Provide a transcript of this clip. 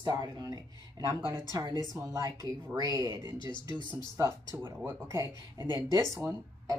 Started on it. And I'm going to turn this one like a red and just do some stuff to it. Okay. And then this one, at